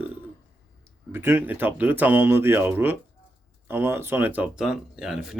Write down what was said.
Bütün etapları tamamladı yavru. Ama son etaptan yani